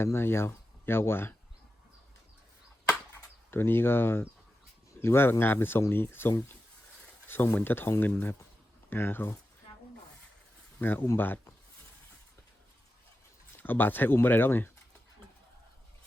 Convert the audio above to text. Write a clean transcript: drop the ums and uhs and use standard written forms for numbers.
หน้ายาวยาวกว่า ตัวนี้ก็ หรือว่างาเป็นทรงนี้ ทรงเหมือนเจ้าทองเงินนะครับ งาเขา งาอุ้มบาท เอาบาทใช้อุ้มอะไรแล้วเนี่ย